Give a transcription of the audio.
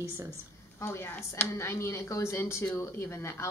Pieces. Oh yes, and I mean it goes into even the